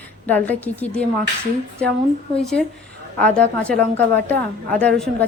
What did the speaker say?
ডালটা কী কী দিয়ে মাখছি, যেমন ওই যে আদা কাঁচা লঙ্কা বাটা, আদা রসুন।